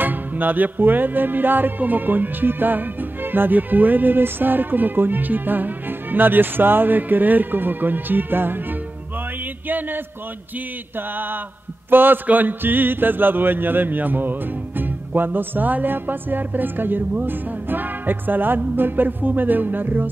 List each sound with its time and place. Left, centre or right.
0.0 s music: right
9.7 s music: right